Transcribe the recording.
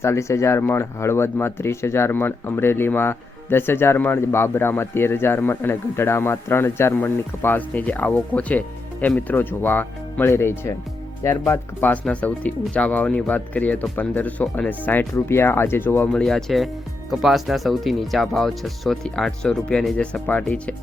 40,000 મણ, હળવદમાં 30,000 મણ, અમરેલીમાં 10,000 મણ, બાબરામાં 13,000 મણ અને ગઢડામાં 3,000 મણની કપાસની જે આવકો છે એ મિત્રો જોવા મળી રહી છે. ત્યારબાદ કપાસના સૌથી ઊંચા ભાવની વાત કરીએ તો 1560 રૂપિયા આજે જોવા મળ્યા છે. કપાસના સૌથી નીચા ભાવ 600થી 800 રૂપિયાની જે સપાટી છે.